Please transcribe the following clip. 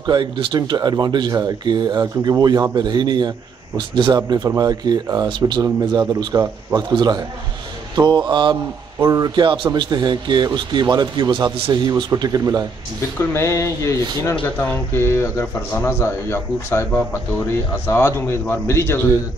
का एक distinct advantage है कि क्योंकि वो यहाँ पे रही नहीं है, जैसे आपने फरमाया कि स्विट्ज़रलैंड में ज़्यादातर उसका वक्त गुजरा है, तो और क्या आप समझते हैं कि उसकी वालिद की वसातत से ही उसको टिकट मिला है? बिल्कुल, मैं ये यकीनन कहता हूँ कि अगर फरजाना याकूब साहिबा बतौर आज़ाद उम्मीदवार मेरी जगह।